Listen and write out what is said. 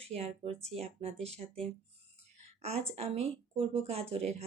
Share করছি আপনাদের সাথে। আজ আমি করব গাজরের।